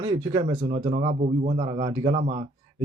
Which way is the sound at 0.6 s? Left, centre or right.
Right.